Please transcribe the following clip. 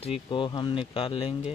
को हम निकाल लेंगे।